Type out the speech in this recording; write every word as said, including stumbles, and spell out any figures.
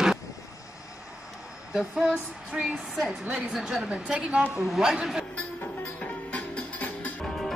The first three sets, ladies and gentlemen, taking off right in front.